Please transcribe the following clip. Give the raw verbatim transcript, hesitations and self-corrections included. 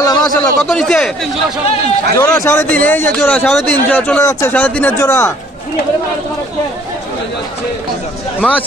মাশাআল্লাহ, কত নিচে? জোড়া সাড়ে তিন। এই যে জোড়া সাড়ে তিন চলে যাচ্ছে, সাড়ে তিনের জোড়া। মাছ।